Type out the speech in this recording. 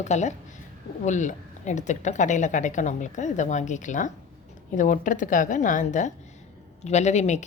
Colour உல் எடுத்துக்கிட்டோம். கடையில் கிடைக்கும் நம்மளுக்கு, இதை வாங்கிக்கலாம். இதை ஒட்டுறதுக்காக நான் இந்த ஜுவல்லரி.